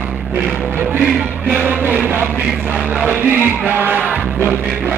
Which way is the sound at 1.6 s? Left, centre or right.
Right.